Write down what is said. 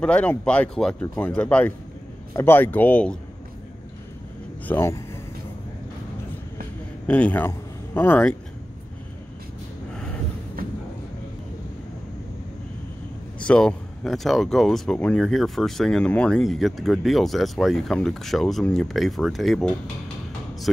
But I don't buy collector coins. I buy gold. So anyhow, all right. So that's how it goes. But when you're here first thing in the morning, you get the good deals. That's why you come to shows and you pay for a table so